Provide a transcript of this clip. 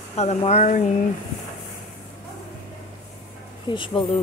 Calamari. Fish balloon.